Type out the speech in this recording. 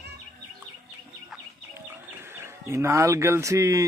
ఈ నాలుగు కలిసి.